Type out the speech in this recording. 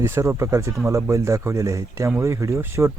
सर्व प्रकारचे तुम्हाला बैल दाखवलेले आहेत, त्यामुळे व्हिडिओ शेवट.